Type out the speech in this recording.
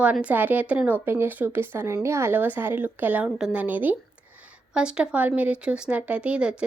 One sari అయితే నేను open చేసి చూపిస్తానండి, all over sari look ఎలా ఉంటుందనేది. First of all మీరు చూసినట్టయితే ఇది వచ్చేసి.